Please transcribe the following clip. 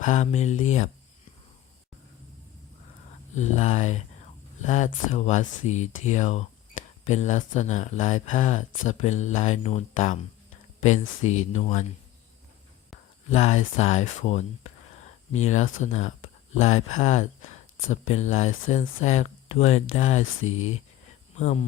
ผ้าไม่เรียบ ลาย ราชวัติสีเดียว เป็นลักษณะลายผ้าจะเป็นลายนูนต่ำ เป็นสีนวล ลายสายฝน มีลักษณะลายผ้า จะเป็นลายเส้นแทรกด้วยด้ายสี เมื่อ